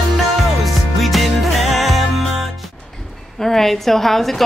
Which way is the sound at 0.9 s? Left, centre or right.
Centre.